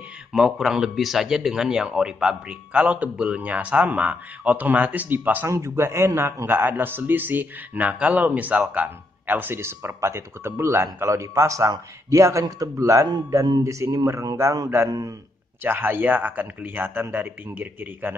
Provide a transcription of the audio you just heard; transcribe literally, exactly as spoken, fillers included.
Mau kurang lebih saja dengan yang ori pabrik. Kalau tebelnya sama, otomatis dipasang juga enak, nggak ada selisih. Nah, kalau misalkan L C D seperempat itu ketebelan, kalau dipasang dia akan ketebelan dan di sini merenggang dan cahaya akan kelihatan dari pinggir kiri kanan.